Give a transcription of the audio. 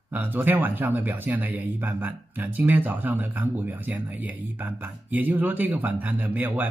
昨天晚上的表现呢也一般般啊，今天早上的港股表现呢也一般般，也就是说这个反弹呢没有外。